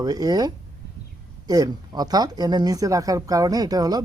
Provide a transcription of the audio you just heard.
A N, অর্থাৎ N এর নিচে রাখার কারণে এটা হলো।